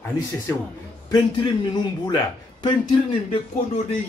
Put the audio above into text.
Ani sɛsɛw, peinture minnu b'u la, peinture nin bɛ ko dɔ de.